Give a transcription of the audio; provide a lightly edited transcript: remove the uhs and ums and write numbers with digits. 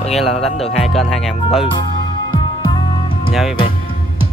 Có nghĩa là nó đánh được hai kênh 2400 nha quý vị.